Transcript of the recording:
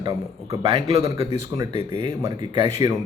అంటాము. ఒక బ్యాంక్లో కనుక తీసుకున్నట్టయితే మనకి క్యాషియర్.